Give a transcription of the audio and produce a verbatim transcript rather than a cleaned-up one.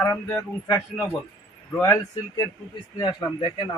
আরামদায়ক এবং fashionable royal সিল্কের টু পিস নিয়ে আসলাম। দেখেন।